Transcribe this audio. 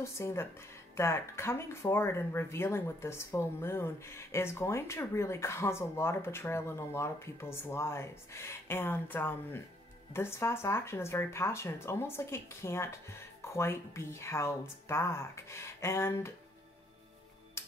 Seeing that coming forward and revealing with this full moon is going to really cause a lot of betrayal in a lot of people's lives. And this fast action is very passionate. It's almost like it can't quite be held back. And